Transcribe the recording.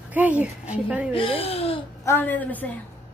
Okay, she finally made it. Oh, let me see.